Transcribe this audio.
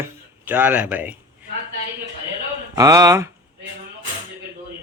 ચાલે ભાઈ. હા.